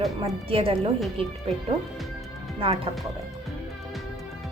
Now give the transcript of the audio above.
ಮಧ್ಯದಲ್ಲೂ ಹೀಗೆ ಇಟ್ಬಿಟ್ಟು ನಾಟ್ ಹಾಕ್ಕೋಬೇಕು.